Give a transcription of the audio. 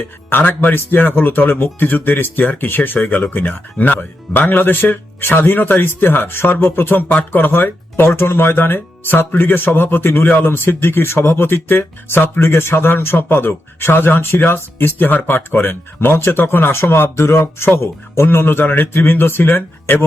আর একবার ইশতেহার হলো, তাহলে মুক্তিযুদ্ধের ইশতেহার কি শেষ হয়ে গেল কিনা? না। বাংলাদেশের স্বাধীনতার ইশতেহার সর্বপ্রথম পাঠ করা হয় পল্টন ময়দানে ছাত্রলীগের সভাপতি নুরে আলম সিদ্দিকীর সভাপতিত্বে ছাত্রলীগের সাধারণ সম্পাদক শাহজাহান সিরাজ ইশতেহার পাঠ করেন। মঞ্চে তখন আসমা আব্দুর রব সহ অন্যান্য যারা নেতৃবৃন্দ ছিলেন এবং